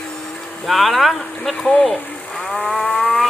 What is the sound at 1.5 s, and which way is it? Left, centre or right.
Speech, centre.